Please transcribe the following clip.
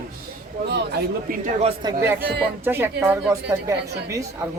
আর এগুলো প্রিন্টের গজ থাকবে 150, এক কালার গজ থাকবে 120 আর।